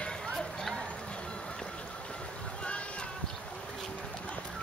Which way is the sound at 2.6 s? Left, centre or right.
Left.